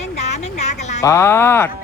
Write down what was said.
งดาแมงดากะลาย ปาด